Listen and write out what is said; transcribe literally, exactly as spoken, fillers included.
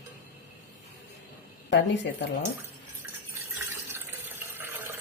தண்ணி சேர்த்துடலாம்.